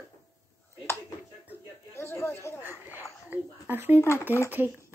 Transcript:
Maybe they could have checked with the FBI. This is gonna take a while. Actually, that did take.